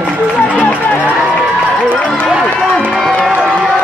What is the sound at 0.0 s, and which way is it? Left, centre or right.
Music, left.